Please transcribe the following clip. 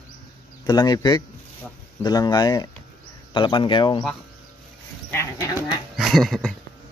Deleng ibik. Deleng kae balapan keong. Wah.